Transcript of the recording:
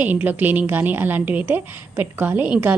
ఇంట్లో క్లీనింగ్ కానీ అలాంటివి అయితే పెట్టుకోవాలి. ఇంకా.